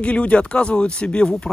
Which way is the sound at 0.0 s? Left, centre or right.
Left.